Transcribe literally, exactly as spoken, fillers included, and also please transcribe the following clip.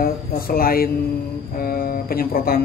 Selain eh, penyemprotan.